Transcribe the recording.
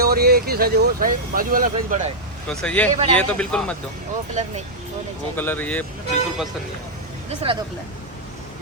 और ये एक ही साइज है, वो साइज बाजू वाला साइज बड़ा है। तो सही है, ये तो बिल्कुल मत दो। वो कलर नहीं, वो नहीं। वो कलर ये बिल्कुल पसंद नहीं है। दूसरा दो कलर।